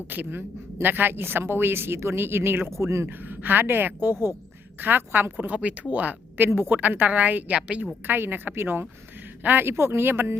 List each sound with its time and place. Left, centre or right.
0.1 s a woman's voice: right
3.1 s a woman's voice: right
5.5 s a woman's voice: right
8.0 s a woman's voice: right